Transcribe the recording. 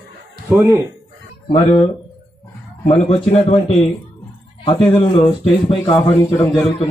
సోని మరియు మనకు వచ్చినటువంటి అతిథులను స్టేజ్ పైకి ఆహ్వానించడం జరుగుతుంది.